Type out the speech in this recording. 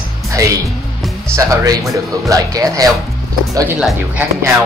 thì Safari mới được hưởng lợi ké theo. Đó chính là điều khác nhau.